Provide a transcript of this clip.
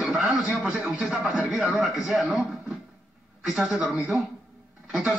Temprano, señor presidente. Usted está para servir a la hora que sea, ¿no? ¿Que está usted dormido? Entonces.